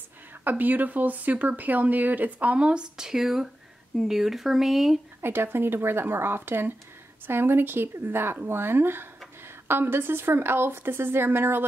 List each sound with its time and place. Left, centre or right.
0.4 s speech: right
2.6 s speech: centre
5.2 s speech: right